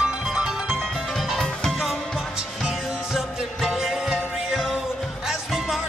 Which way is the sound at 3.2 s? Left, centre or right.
Centre.